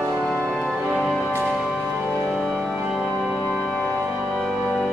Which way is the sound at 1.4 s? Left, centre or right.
Centre.